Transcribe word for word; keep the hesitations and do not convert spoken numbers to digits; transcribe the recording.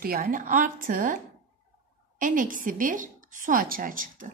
Yani artı N eksi bir su açığa çıktı.